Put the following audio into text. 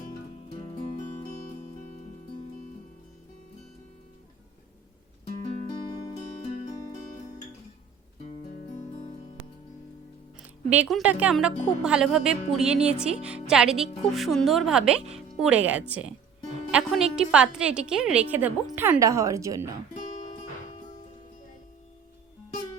বেগুনটাকে আমরা খুব ভালোভাবে পুড়িয়ে নিয়েছি, চারিদিক খুব সুন্দরভাবে পুড়ে গেছে। এখন একটি পাত্রে এটিকে রেখে দেব ঠান্ডা হওয়ার জন্য।